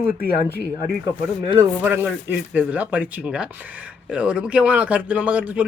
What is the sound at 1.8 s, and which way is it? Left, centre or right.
Speech, right.